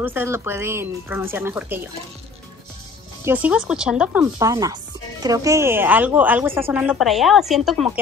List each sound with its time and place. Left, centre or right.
0.0 s speech: centre
3.3 s speech: centre